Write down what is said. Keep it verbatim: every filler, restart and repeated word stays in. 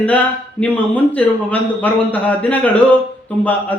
ನಿಮ್ಮ ಮುಂತಿರುವ ಬಂದು ಬರುವಂತಹ ದಿನಗಳು ತುಂಬ.